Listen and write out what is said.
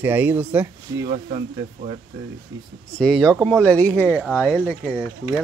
¿Se ha ido usted? Sí, bastante fuerte, difícil. Sí, yo como le dije a él de que estuviera.